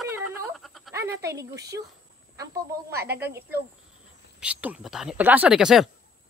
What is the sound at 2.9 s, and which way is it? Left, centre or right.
Speech, right.